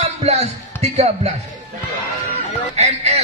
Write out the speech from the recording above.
16-13. ML.